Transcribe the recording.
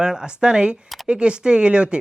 असतानाही एक ST गेले होते.